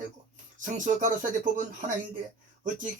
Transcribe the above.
성서 가라사대 법은 하나인데 어찌.